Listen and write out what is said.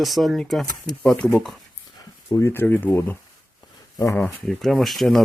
Сальника і патрубок повітря відводу. Ага, і окремо ще на.